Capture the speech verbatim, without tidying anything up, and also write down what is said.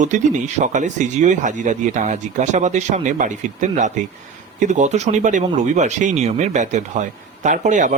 প্রতিদিনই সকালে সিজিওয় হাজিরা দিয়ে টানা জিজ্ঞাসাবাদের সামনে বাড়ি ফিরতেন রাতে। কিন্তু গত শনিবার এবং রবিবার সেই নিয়মের ব্যত্যয় হয়। তারপরে আবার।